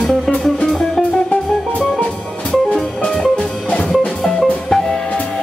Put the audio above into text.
(no speech)